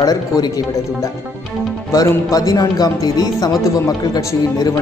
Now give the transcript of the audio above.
கோரிக்கை விடுத்துள்ளார். வரும் 14ஆம் தேதி சமத்துவ மக்கள் கட்சியின் நிறுவன